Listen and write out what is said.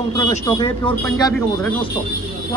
कबूतरों का स्टॉक है, प्योर पंजाबी कबूतर है दोस्तों।